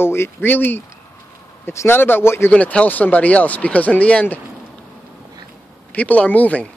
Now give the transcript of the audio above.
It's not about what you're going to tell somebody else, because in the end, people are moving.